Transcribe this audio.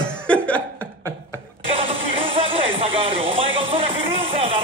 とクルーザーぐらい差がある。お前がおそらくルーザーだ。